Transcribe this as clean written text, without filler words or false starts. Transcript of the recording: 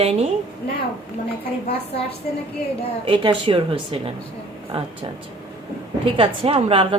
দেয়নি? না, মানে খালি বাচ্চা আসছে নাকি এটা। এটা শিওর হয়েছিলেন। আচ্ছা আচ্ছা, ঠিক আছে, আমরা।